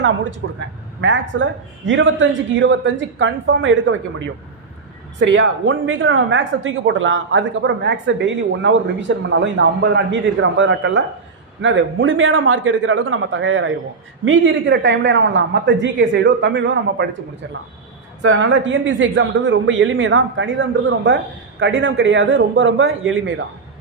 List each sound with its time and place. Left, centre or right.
0.4 s speech: right
5.2 s speech: right
18.2 s speech: right